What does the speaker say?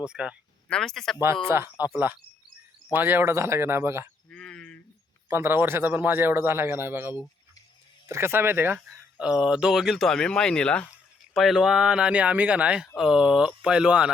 नमस्कार. नमस्ते सबको. बादचा आपला माझ्या एवढा झाला का नाही बघा. 15 वर्षाचा पण माझ्या एवढा झाला का नाही बघा भाऊ. तर कसं आहे माहिती आहे का, दोघं गेलतो आम्ही मायणीला, पैलवान आणि आम्ही का नाही, पैलवान.